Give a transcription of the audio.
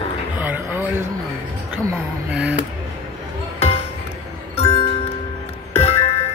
Out of all this money. Come on, man.